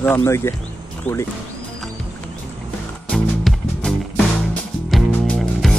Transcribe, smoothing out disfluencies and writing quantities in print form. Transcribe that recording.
ഇത് വന്ന് നോക്കിയേ, പുളി.